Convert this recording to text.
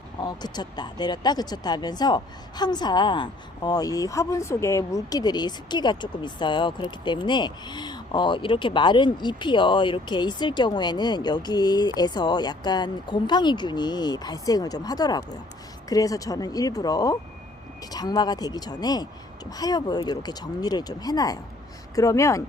그쳤다 내렸다 그쳤다 하면서 항상 이 화분 속에 물기들이 습기가 조금 있어요. 그렇기 때문에 이렇게 마른 잎이요 이렇게 있을 경우에는 여기에서 약간 곰팡이균이 발생을 좀 하더라고요. 그래서 저는 일부러 장마가 되기 전에 좀 하엽을 이렇게 정리를 좀 해놔요. 그러면